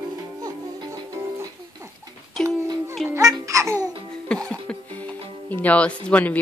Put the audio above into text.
You know, this is one of